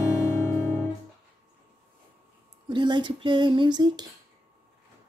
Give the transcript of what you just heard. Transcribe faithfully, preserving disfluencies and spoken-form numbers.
Would you like to play music?